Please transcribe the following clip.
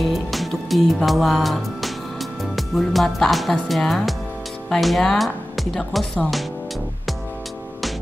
Untuk di bawah bulu mata atas ya, supaya tidak kosong.